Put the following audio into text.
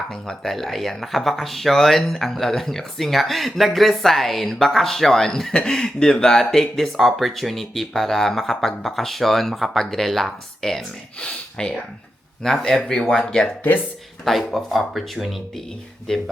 Aking hotel. Ayan, nakabakasyon ang lola niyo kasi nga nag-resign, bakasyon. 'Di ba? Take this opportunity para makapagbakasyon, makapag-relax, eme. Ayan. Not everyone get this type of opportunity, 'di ba?